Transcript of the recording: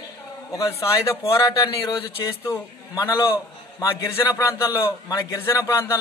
ఒక సాయుధ పోరాటాన్ని ఈరోజు చేస్తూ మనలో మా గిరిజన ప్రాంతంలో మన గిరిజన ప్రాంతంలో.